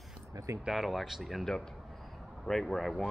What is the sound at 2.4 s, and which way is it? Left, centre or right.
Speech, centre.